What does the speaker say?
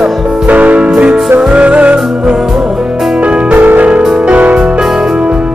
You turn wrong.